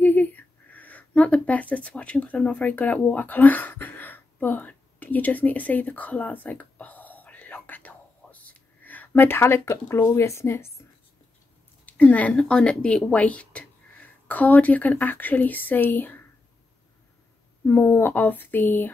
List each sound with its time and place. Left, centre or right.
0.0 s a sound: left
11.8 s speech: left
17.6 s speech: left